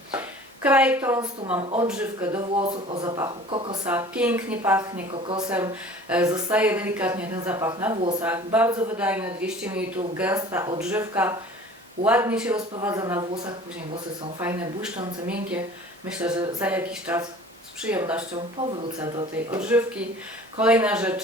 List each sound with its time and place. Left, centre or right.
0.1 s a sound: centre
1.9 s speech: centre
2.6 s speech: centre
3.8 s speech: centre
5.1 s speech: centre
5.5 s speech: centre
18.3 s speech: centre